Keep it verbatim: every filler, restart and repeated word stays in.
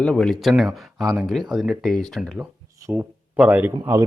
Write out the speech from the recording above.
വെളിച്ചെണ്ണയോ ആണെങ്കിൽ അതിന്റെ ടേസ്റ്റ് ഉണ്ടല്ലോ, സൂപ്പറായിരിക്കും. അവർ.